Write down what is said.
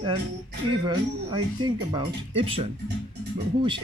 And even I think about Ibsen. But who is